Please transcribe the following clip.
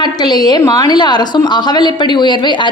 நாட்களிலேயே மாநில அரசும் அகவிலைப்படி உயர்வை.